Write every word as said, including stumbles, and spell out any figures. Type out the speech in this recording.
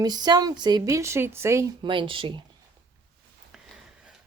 Місцям, цей більший, цей менший.